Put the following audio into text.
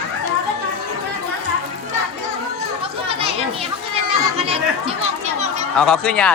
เขาคือมาได้อันนี้เขาคือได้แต่ว่าคะแนนสีม่วงสีม่วง เอาเขาขึ้นยา